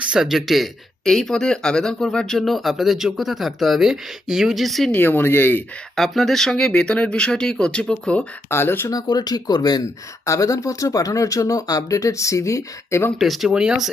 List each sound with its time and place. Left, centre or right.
0.0 s speech: centre
4.9 s speech: left
6.0 s speech: centre
8.4 s speech: left
8.9 s speech: left
10.2 s speech: left
13.1 s speech: centre